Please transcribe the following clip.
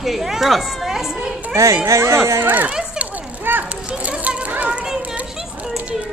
Cross. Hey, hey, hey, hey, hey. She just had a party. Now she's 13.